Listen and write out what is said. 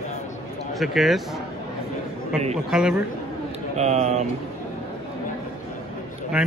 ¿Ese qué es? What caliber? 9.